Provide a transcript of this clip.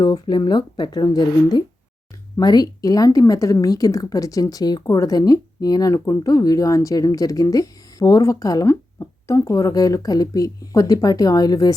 లో ఫ్లేమ్లో పెట్టడం జరిగింది. మరి ఇలాంటి మెథడ్ మీకెందుకు పరిచయం చేయకూడదని నేను అనుకుంటూ వీడియో ఆన్ చేయడం జరిగింది. పూర్వకాలం మొత్తం కూరగాయలు కలిపి కొద్దిపాటి ఆయిల్ వేసి.